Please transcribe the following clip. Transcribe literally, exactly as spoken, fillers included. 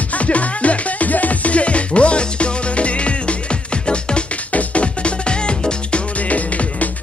Skip left, yeah, skip right. What you gonna do? What you gonna do?